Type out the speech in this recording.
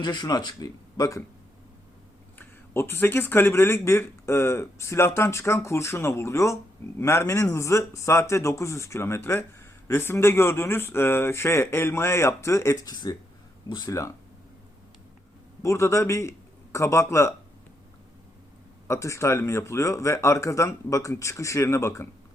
Önce şunu açıklayayım. Bakın. 38 kalibrelik bir silahtan çıkan kurşunla vuruluyor. Merminin hızı saatte 900 kilometre. Resimde gördüğünüz şeye, elmaya yaptığı etkisi bu silahın. Burada da bir kabakla atış talimi yapılıyor ve arkadan bakın, çıkış yerine bakın.